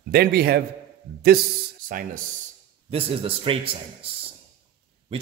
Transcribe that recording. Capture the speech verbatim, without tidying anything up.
Then we have this sinus. This is the straight sinus, which